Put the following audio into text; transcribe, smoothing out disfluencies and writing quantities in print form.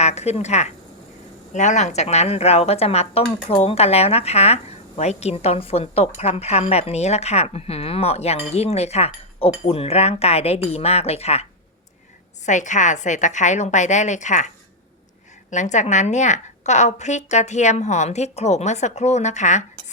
ขึ้นค่ะ แล้วหลังจากนั้นเราก็จะมาต้มโคล้งกันแล้วนะคะ ไว้กินตอนฝนตกพรำๆแบบนี้ละค่ะเหมาะอย่างยิ่งเลยค่ะ อบอุ่นร่างกายได้ดีมากเลยค่ะ ใส่ข่าใส่ตะไคร้ลงไปได้เลยค่ะ หลังจากนั้นเนี่ยก็เอาพริกกระเทียมหอมที่โขลกเมื่อสักครู่นะคะ